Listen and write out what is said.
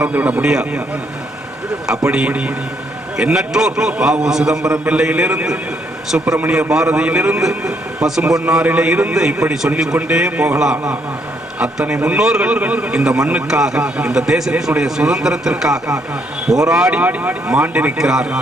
விட முடியாது. அப்படி எண்ணற்றோர் வ.உ. சிதம்பரம் பிள்ளையிலிருந்து, சுப்பிரமணிய பாரதியிலிருந்து, பசும்பொன்னாரிலே இருந்து இப்படி சொல்லிக்கொண்டே போகலாம். அத்தனை முன்னோர்கள் இந்த மண்ணுக்காக, இந்த தேசத்தினுடைய சுதந்திரத்திற்காக போராடி மாண்டிருக்கிறார்.